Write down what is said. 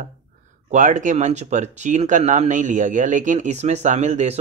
Quad के मंच पर चीन का नाम नहीं लिया गया, लेकिन इसमें शामिल देशों।